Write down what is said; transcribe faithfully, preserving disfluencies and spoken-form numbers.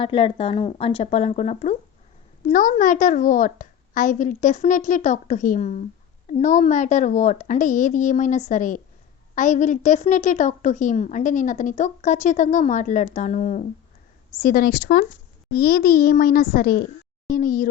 మాట్లాడతాను అని చెప్పాలనుకున్నప్పుడు No matter what, I will definitely talk to him. No matter what అంటే ఏది ఏమైనా సరే. I will definitely talk to him అంటే నేను అతనితో ఖచ్చితంగా మాట్లాడతాను. See the next one. ఏది ఏమైనా సరే నేను ఈ.